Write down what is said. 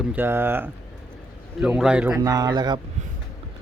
จะ ลงไร่ลงนาแล้วครับ